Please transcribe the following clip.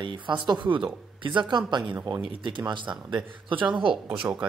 ファストフードピザカンパニーの方に行ってきましたので、そちらの方ご紹介。